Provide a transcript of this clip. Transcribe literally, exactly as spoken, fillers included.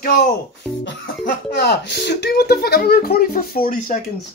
Go! Dude, what the fuck? I've been recording for forty seconds.